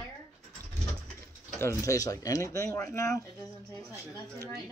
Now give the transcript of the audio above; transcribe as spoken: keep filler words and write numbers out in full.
Doesn't taste like anything right now. It doesn't taste like nothing right.